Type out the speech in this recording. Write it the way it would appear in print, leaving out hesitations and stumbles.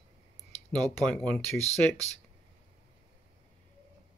0.126.